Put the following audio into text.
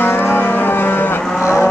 (no speech)